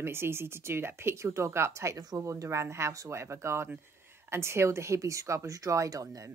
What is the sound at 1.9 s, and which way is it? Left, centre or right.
Speech, right.